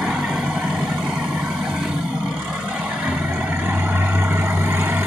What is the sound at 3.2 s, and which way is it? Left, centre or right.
Vehicle, right.